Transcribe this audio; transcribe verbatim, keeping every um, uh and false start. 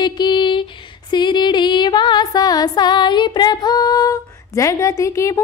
షిరిడి వాస సాయి ప్రభో జగతికి.